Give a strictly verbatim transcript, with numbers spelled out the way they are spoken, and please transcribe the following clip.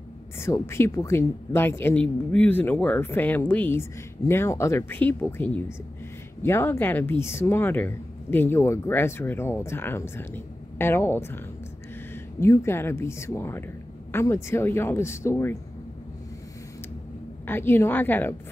So people can, like, and using the word families, now other people can use it. Y'all gotta be smarter than your aggressor at all times, honey. At all times. You gotta be smarter. I'm gonna tell y'all a story. I, you know, I got a